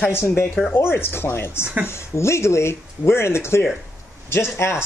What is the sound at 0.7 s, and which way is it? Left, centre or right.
Speech, left.